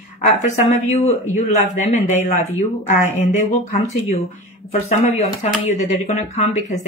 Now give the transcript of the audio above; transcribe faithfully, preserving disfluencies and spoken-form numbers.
Uh, for some of you, you love them and they love you, uh, and they will come to you. For some of you, I'm telling you that they're gonna come because